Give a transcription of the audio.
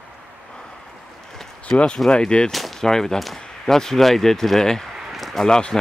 So that's what I did. Sorry about that. That's what I did today, or last night.